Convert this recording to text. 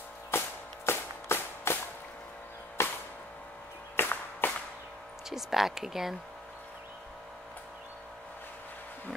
She's back again.